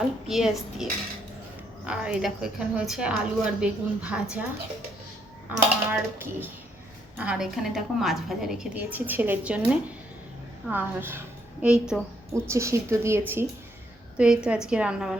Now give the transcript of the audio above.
পেঁয়াজ দিয়ে। আর এই দেখো এখানে হয়েছে আলু আর বেগুন ভাজা। আর কি, আর এখানে দেখো মাছ ভাজা রেখে দিয়েছি ছেলের জন্যে। আর এই তো উচ্ছে সিদ্ধ দিয়েছি। তো এই তো আজকে রান্না।